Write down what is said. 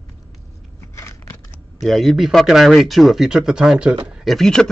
Yeah, you'd be fucking irate too if you took the time to. If you took